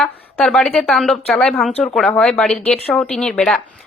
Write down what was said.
তার বাড়িতে তাণ্ডব চালায়, ভাঙচুর করা হয় বাড়ির গেট সহ টিনের বেড়া।